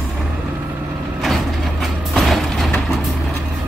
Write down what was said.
(no speech)